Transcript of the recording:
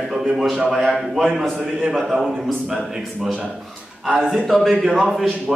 تابع باشه و یک y مساوی a به توان مثبت x باشه. از این تابع گرافش.